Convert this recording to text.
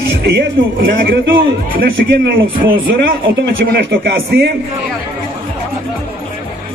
Jednu nagradu našeg generalnog sponzora, o tome ćemo nešto kasnije.